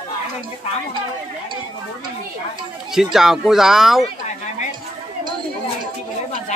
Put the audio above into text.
Xin chào cô giáo.